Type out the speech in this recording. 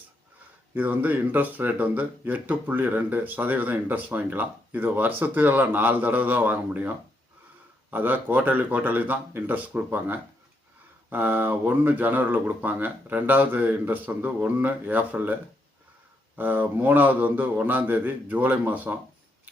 இது வந்து interest rate வந்து 8.2% இன்ட்ரெஸ்ட் வாங்கிக்கலாம். இது வருஷத்துக்கெல்லாம் 4 தடவை தான் வாங்க முடியும். அதாவது குவார்ட்டர்லி குவார்ட்டர்லி தான் இன்ட்ரெஸ்ட் கொடுப்பாங்க. 1 ஜனவரியில் கொடுப்பாங்க. ரெண்டாவது இன்ட்ரெஸ்ட் வந்து 1 ஏப்ரலு, மூணாவது வந்து 1ஆந்தேதி ஜூலை மாதம்.